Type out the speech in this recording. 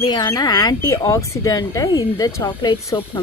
தேவையான ஆன்டி ஆக்சிடென்ட்டை இந்த chocolate soap.